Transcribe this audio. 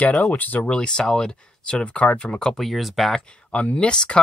Ghetto, which is a really solid sort of card from a couple years back. A Miscut,